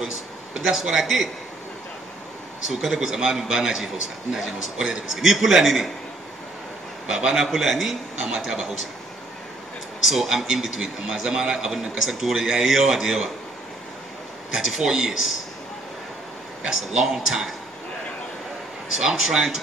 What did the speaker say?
But that's what I did. So kada ku tsamanin ba na jin Hausa, ina jin Hausa ƙwarai da gaske. Ni Fulani ne. Babana Fulani, amma ta Bahaushe. So I'm in between. Amma zama na abin nan ƙasar Turai ya yi yawa da yawa. 34 years. That's a long time. So I'm trying to